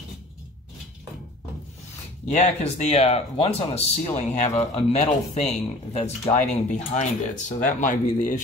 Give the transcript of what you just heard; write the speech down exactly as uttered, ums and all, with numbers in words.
Yeah, 'cause the uh, ones on the ceiling have a, a metal thing that's guiding behind it, so that might be the issue.